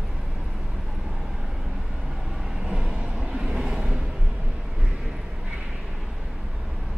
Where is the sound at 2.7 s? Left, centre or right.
Centre.